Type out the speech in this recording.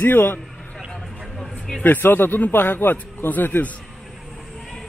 Ó. O pessoal tá tudo no parque aquático, com certeza.